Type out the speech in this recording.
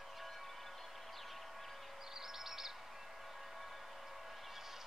(no speech)